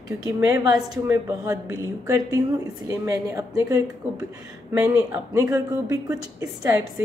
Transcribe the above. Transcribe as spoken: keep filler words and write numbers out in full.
क्योंकि मैं वास्तु में बहुत बिलीव करती हूँ, इसलिए मैंने अपने घर को भी मैंने अपने घर को भी कुछ इस टाइप से।